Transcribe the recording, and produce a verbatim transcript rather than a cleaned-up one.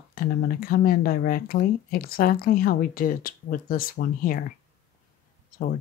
And I'm gonna come in directly, exactly how we did with this one here. So we're